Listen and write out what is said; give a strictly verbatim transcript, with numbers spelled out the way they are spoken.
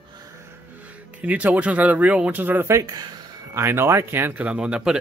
Can you tell which ones are the real and which ones are the fake? I know I can, 'cause I'm the one that put it.